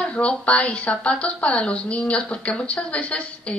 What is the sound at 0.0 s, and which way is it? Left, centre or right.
A woman's voice, centre.